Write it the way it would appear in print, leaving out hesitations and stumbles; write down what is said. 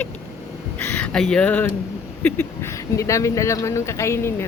Ayun. Hindi namin alam anong kakainin.